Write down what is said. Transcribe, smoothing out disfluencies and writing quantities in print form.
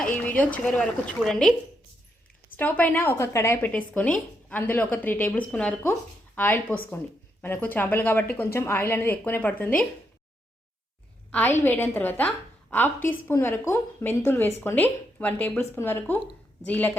ఈ వీడియో చివరి వరకు చూడండి. స్టవ్ పైన ఒక కడాయి పెట్టేసుకొని అందులో ఒక 3 టేబుల్ స్పూన్ వరకు ఆయిల్ పోసుకోండి. మనకు చేపలు కాబట్టి కొంచెం ఆయిల్ అనేది ఎక్కువనే పడుతుంది. ఆయిల్ వేయడం తర్వాత half tea spoon వరకు మెంతులు వేసుకోండి. 1 టేబుల్ స్పూన్ వరకు జీలకర్ర.